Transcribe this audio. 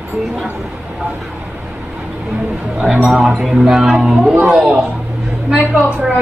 Tayo makakatikim ng buro. May okra.